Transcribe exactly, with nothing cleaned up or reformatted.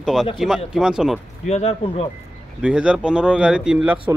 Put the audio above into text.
টকা। কিমান কিমান চনৰ? দুহেজাৰ পোন্ধৰ। দুহেজাৰ পোন্ধৰৰ গাড়ী, তিনি লাখ।